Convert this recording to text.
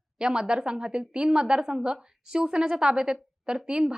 या मतदारसंघातील 3 मतदारसंघ शिवसेनेच्या ताब्यात आहेत, तर 3.